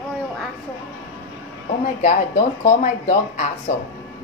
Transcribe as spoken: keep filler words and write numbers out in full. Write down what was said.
Mo yung aso. Oh my God, don't call my dog aso.